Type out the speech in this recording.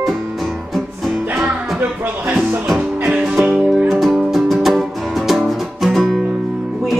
Your brother has so much energy. We